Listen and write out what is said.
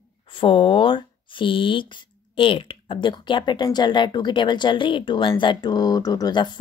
4 6 8। अब देखो क्या पैटर्न चल रहा है, 2 की टेबल चल रही है, 2 1 ज़ा 2, 2 2 ज़ा।